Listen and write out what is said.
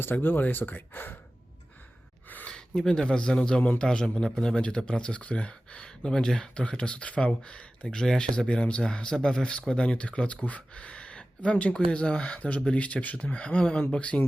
Tak był, ale jest ok. Nie będę Was zanudzał montażem, bo na pewno będzie to proces, który no, będzie trochę czasu trwał. Także ja się zabieram za zabawę w składaniu tych klocków. Wam dziękuję za to, że byliście przy tym małym unboxingu.